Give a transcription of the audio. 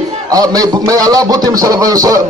May Allah put himself.